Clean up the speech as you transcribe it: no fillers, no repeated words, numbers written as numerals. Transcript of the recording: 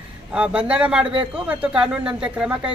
ಬಂಧನ ಮಾಡಬೇಕು ಮತ್ತು ಕಾನೂನಿನಂತೆ ಕ್ರಮ ಕೈ.